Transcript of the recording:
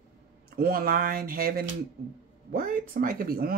Online, having, what? Somebody could be